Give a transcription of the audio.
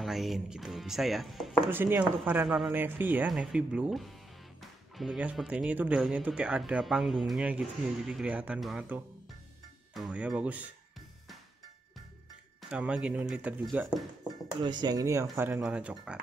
Lain gitu bisa ya. Terus ini yang untuk varian warna navy ya, navy blue. Bentuknya seperti ini, itu dialnya tuh kayak ada panggungnya gitu ya, jadi kelihatan banget tuh. Tuh ya, bagus. Sama genuine leather juga. Terus yang ini yang varian warna coklat.